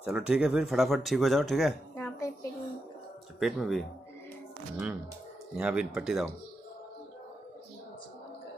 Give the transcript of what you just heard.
चलो ठीक है, फिर फटाफट ठीक हो जाओ, ठीक है? यहाँ पे पेट में भी, यहाँ भी पट्टी दाओ।